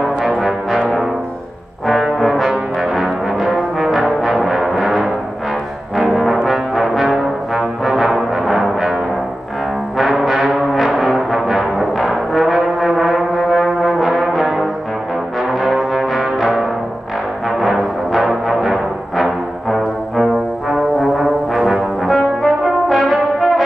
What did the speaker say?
(no speech)